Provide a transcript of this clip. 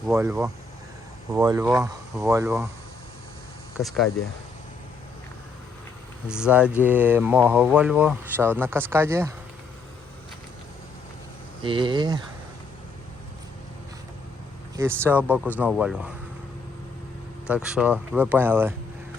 Volvo, Volvo, Volvo, Каскадія. Ззаді мого Volvo ще одна Каскадія. І з цього боку знову Volvo. Так що ви поняли.